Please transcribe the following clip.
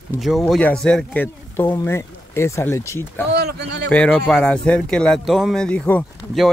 Yo voy a hacer que tome esa lechita. Todo lo que no le gusta. Pero para hacer que la tome, dijo, yo voy